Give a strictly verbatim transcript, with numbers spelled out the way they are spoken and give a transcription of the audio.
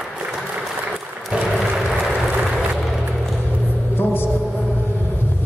Томск.